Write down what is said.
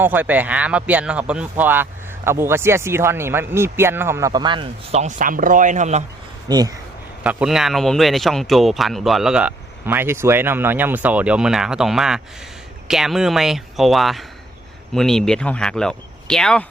ค่อยไปหามาเปลี่ยนนะครับเพราะว่าอาบูกาเซียซีทอนนี่มันมีเปลี่ยนนะครับเนาะประมาณ200-300นะครับเนาะนี่ ฝากผลงานของผมด้วยในช่องโจพันอุดรแล้วก็ไม้ที่สวยนะครับเนาะย่ำมือเสาเดี๋ยวมือหนาเขาต้องมา แก้มือไหมเพราะว่า มือนี้เบ็ดเขาหักแล้วแก้ว